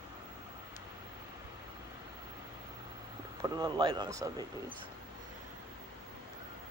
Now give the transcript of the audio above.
Put a little light on the subject, please.